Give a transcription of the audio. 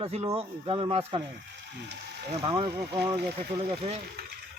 ছিল গ্রামের মাঝখানে, এখানে ভাঙনের কমানো গেছে, চলে গেছে।